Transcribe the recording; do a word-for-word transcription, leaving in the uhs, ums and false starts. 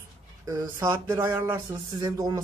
E, saatleri ayarlarsınız. Siz evde olmasanız.